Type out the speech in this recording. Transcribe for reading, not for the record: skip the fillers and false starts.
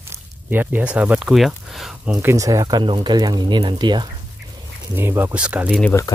Lihat ya sahabatku ya. Mungkin saya akan dongkel yang ini nanti ya. Ini bagus sekali ini.